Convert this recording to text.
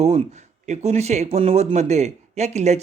होऊन 1989मध्ये या किल्ल्याची.